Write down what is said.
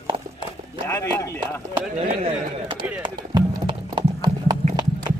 யாரு எடுக்கலையா?